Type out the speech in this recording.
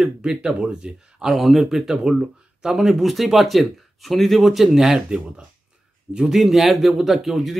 পেটটা ভরেছে আর অন্যের পেটটা ভরলো। তার মানে বুঝতেই পারছেন শনিদেব হচ্ছে ন্যায়ের দেবতা। যদি ন্যায়ের দেবতা কেউ যদি